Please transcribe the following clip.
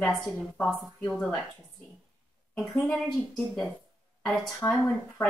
Invested in fossil-fueled electricity. And Clean Energy did this at a time when